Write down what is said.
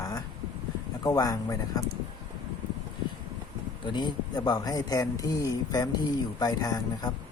แล้วก็วางไปนะครับ ตัวนี้จะบอกให้แทนที่แฟ้มที่อยู่ปลายทางนะครับ